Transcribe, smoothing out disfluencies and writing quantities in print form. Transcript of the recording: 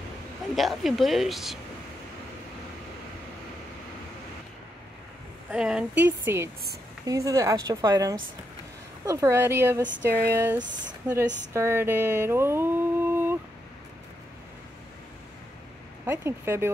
I love you, Bruce. And these seeds. These are the astrophytums. A little variety of asterias that I started, oh, I think